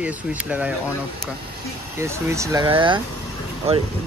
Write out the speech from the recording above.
ये स्विच लगाया on off का, ये स्विच लगाया और।